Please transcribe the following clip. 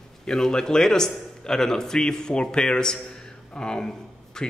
You know, like latest, I don't know, 3-4 pairs, pretty